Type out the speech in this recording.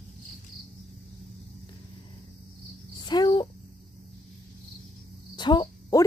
새우 저.